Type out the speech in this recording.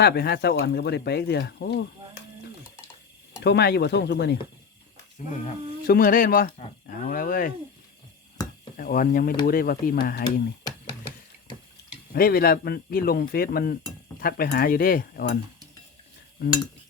ไปหาสาวอ่อนก็บ่ได้ไปอีกเทื่อโอ้ โทรมาอยู่บ่ท่งซุมื้อนี่ ซื้อมือครับ ซุมื้อได้เห็นบ่ ครับ เอาแล้วเว้ย ไอ้อ่อนยังไม่รู้ได้ว่าพี่มาหาเองนี่ เฮ้ยเวลามันพี่ลงเฟซมันทักไปหาอยู่เด้ไอ้อ่อน มัน